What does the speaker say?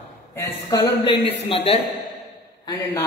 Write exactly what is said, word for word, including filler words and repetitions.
Yes, color blindness mother and.